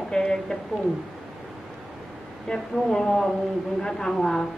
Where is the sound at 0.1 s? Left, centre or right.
Centre.